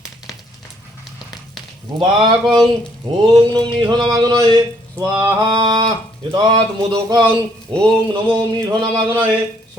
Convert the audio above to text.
গুবাকং ওং নমো মিধনামাগ্নয়ে স্বাহা। এতৎ মোদকং ওং নমো মিধনামাগ্নয়ে।